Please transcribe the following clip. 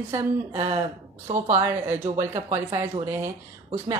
सो फार जो world cup qualifiers हो रहे हैं उसमें।